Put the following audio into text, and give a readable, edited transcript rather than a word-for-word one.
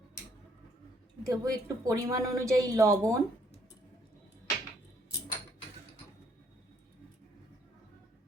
দেবো একটু পরিমাণ অনুযায়ী লবণ।